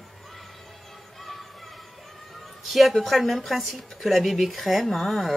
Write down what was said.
Qui est à peu près le même principe que la bébé crème. Hein.